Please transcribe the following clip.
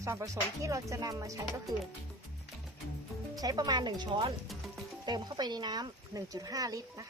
ส่วนผสมที่เราจะนำมาใช้ก็คือ ใช้ประมาณ 1 ช้อน เติมเข้าไปในน้ำ 1.5 ลิตรนะคะ